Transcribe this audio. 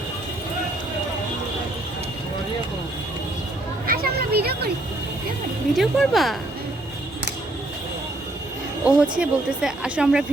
আচ্ছা, আমরা ভিডিও করি। ভিডিও করবা? ও হচ্ছে বলতেছে আসো আমরা।